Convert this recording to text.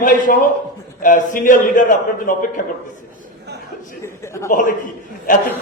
ভাই সহ senior leader আপনার জন্য অপেক্ষা করতেছে। বলে কি এত।